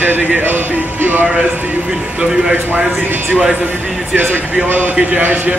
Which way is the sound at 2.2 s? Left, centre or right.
Right.